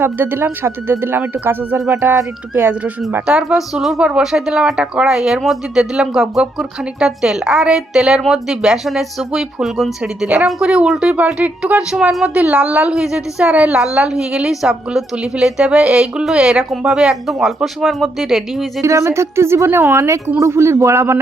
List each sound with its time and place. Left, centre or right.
0.0 s speech: right
3.2 s a woman's voice: centre
3.8 s a woman's voice: centre
10.0 s a woman's voice: centre
18.8 s speech: right